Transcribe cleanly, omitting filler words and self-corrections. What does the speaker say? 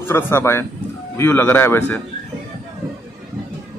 खूबसूरत सा भाई व्यू लग रहा है वैसे।